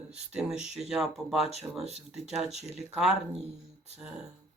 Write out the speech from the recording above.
З тими, що я побачила в дитячій лікарні, це.